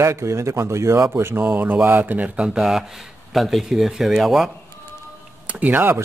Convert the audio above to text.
Que obviamente cuando llueva pues no va a tener tanta incidencia de agua. Y nada, pues.